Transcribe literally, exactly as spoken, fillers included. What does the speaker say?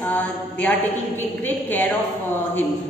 They are taking great care of him.